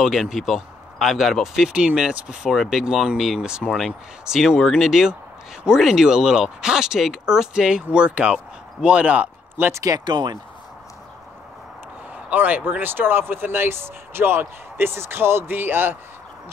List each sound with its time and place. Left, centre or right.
0.0 s speech: centre
9.7 s speech: right
9.9 s speech: right
12.3 s speech: right